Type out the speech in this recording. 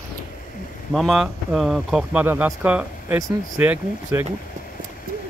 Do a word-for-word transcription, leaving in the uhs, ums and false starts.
Mama äh, kocht Madagaskar-Essen, sehr gut, sehr gut.